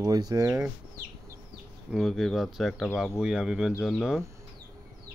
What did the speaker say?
বইছে মুরগির বাচ্চা একটা বাবু ইয়ামিমের জন্য।